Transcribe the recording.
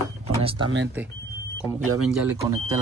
Honestamente, como ya ven, ya le conecté.